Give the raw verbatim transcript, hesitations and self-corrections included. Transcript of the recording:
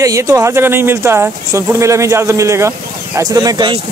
ये तो हर जगह नहीं मिलता है, सोनपुर मेले में ज़्यादा मिलेगा। ऐसे तो मैं कहीं।